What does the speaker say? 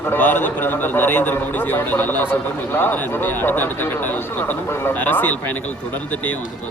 பாரத பிரதமர் நரேந்திர மோடிஜியோட நல்லா சொல்கிறோம் வந்து பார்த்தீங்கன்னா என்னுடைய அடுத்த அடுத்த கட்ட வந்து பார்த்தீங்கன்னா அரசியல் பயணங்கள் தொடர்ந்துட்டே வந்து.